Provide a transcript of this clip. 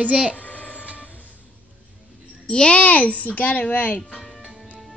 Is it? Yes, you got it right.